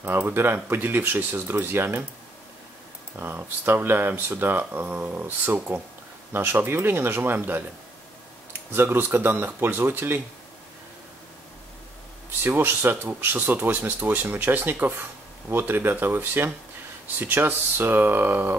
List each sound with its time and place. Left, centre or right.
0.0 s speech: right
3.2 s speech: right
12.4 s speech: right